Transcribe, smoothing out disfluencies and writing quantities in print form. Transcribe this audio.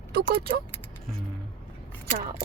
똑같죠? 자,